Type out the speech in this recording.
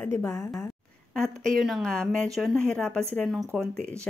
'Di ba? At ayun na nga, medyo nahirapan sila ng konti dyan.